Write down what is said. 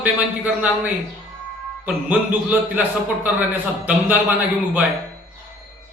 बेमानकी करणार नाही, पण मन दुखलं तिला सपोर्ट करणार नाही, असा दमदार बाणा घेऊन उभा आहे.